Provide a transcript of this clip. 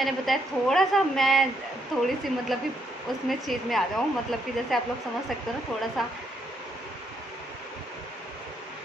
मैंने बताया थोड़ा सा मैं थोड़ी सी मतलब कि उसमें चीज़ में आ जाऊँ, मतलब कि जैसे आप लोग समझ सकते हो ना थोड़ा सा।